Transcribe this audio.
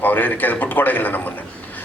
ಅವ್ರೇನಕ್ಕೆ ಬಿಟ್ಕೊಡೋಗಿಲ್ಲ ನಮ್ಮನ್ನು.